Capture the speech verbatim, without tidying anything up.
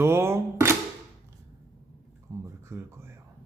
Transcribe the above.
건물을 그을 거예요.